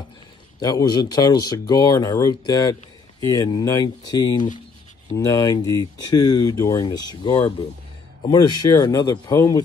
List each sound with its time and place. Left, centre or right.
0.6 s speech: centre